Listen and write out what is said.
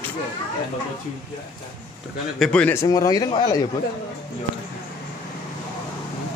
Eh, Boy, nek sing warna ireng kok elek ya, Boy? Iya.